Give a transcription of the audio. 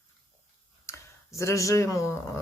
З режиму.